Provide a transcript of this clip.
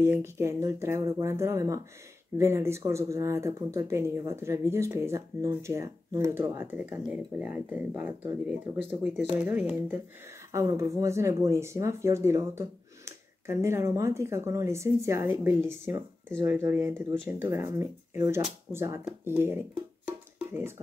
Yankee Candle, 3,49 euro, ma venerdì scorso che sono andata appunto al Penny, vi ho fatto già il video spesa, non c'era, non le ho trovate le candele, quelle alte nel barattolo di vetro. Questo qui, Tesori d'Oriente, ha una profumazione buonissima, fior di loto, candela aromatica con oli essenziali, bellissimo, Tesori d'Oriente, 200 grammi, e l'ho già usata ieri. Riesco.